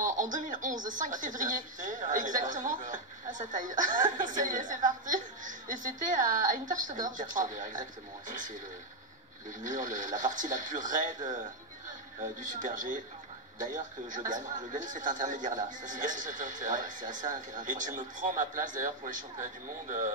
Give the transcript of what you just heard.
En 2011, 5 février. Exactement. À sa taille. Ça y est, c'est parti. Et c'était à Hinterstoder, je crois. Exactement. Ça, c'est le mur, la partie la plus raide du Super G. D'ailleurs, que je gagne cet intermédiaire-là. Tu gagnes cet intermédiaire. Ouais, c'est assez incroyable. Et tu me prends ma place d'ailleurs pour les championnats du monde.